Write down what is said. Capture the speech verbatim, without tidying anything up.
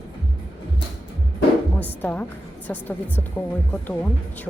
Ось так. Це сто відсотків котон.